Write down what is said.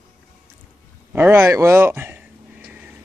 All right, well,